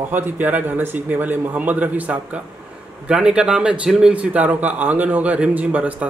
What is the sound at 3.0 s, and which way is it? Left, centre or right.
A man's voice, centre.